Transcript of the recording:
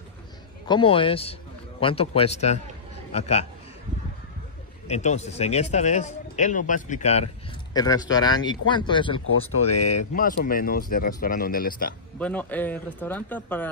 ¿Cómo es? ¿Cuánto cuesta acá? Entonces, en esta vez, él nos va a explicar el restaurante y cuánto es el costo de más o menos del restaurante donde él está. Bueno, el restaurante para